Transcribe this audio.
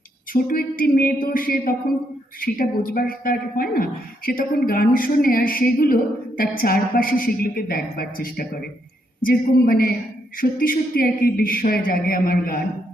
ছোট একটি মেয়ে তো সে তখন সেটা বোঝবার তার হয় না, সে তখন গান শোনে আর সেগুলো তার চারপাশে সেগুলোকে দেখবার চেষ্টা করে। যেরকম মানে সত্যি সত্যি আর কি বিস্ময় জাগে আমার গান।